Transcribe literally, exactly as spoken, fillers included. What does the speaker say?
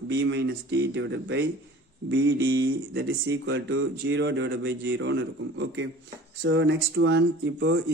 B minus D divided by B D, that is equal to zero divided by ஜீரோன்னு இருக்கும். Okay, so next one இப்போ.